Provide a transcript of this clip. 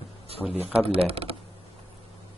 واللي قبله.